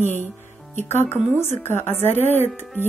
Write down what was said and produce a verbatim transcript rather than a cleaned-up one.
И как музыка озаряет.